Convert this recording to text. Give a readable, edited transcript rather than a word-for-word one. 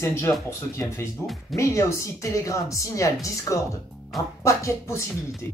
Messenger pour ceux qui aiment Facebook, mais il y a aussi Telegram, Signal, Discord, un paquet de possibilités.